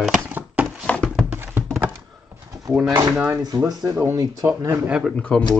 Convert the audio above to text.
4.99 is listed, only Tottenham Everton combo